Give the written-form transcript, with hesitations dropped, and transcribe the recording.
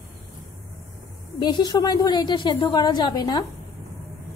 বেশি সময় ধরে এটা সেদ্ধ করা যাবে না।